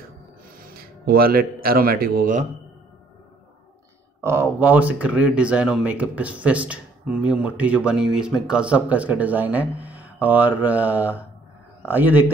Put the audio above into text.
Wallet aromatic होगा। वाह, it's great design of makeup fist, ये मुट्ठी जो बनी हुई है इसमें गजब का इसका डिज़ाइन है। और आइए देखते।